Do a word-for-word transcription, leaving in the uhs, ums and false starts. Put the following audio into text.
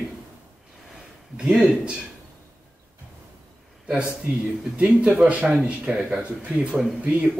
Gilt, dass die bedingte Wahrscheinlichkeit, also P von B.